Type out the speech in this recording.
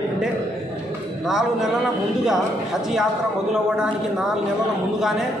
అంటే 4 నెలల ముందుగా హజ్ యాత్ర మొదలవ్వడానికి 4 నెలల ముందుగానే.